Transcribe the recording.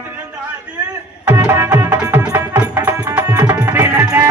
பிறந்தாது. பிறந்த.